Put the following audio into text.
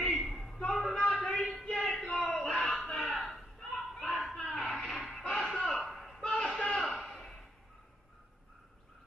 Tornate indietro! Basta! Basta! Basta! Basta!